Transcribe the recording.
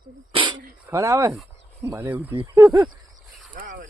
ખણ આવે ને? મને એવું થયું. ના આવે.